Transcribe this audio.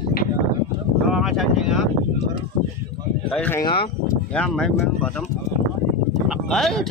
Anga cha·enga. Cha·enga. Ya, mai, mai, badam. Nakai.